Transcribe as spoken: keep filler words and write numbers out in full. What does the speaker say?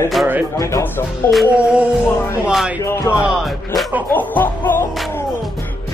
All right. Don't, don't. Oh my god. Oh.